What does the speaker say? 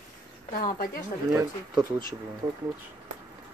А, пойдешь, Нет. Тот лучше был. Тот лучше.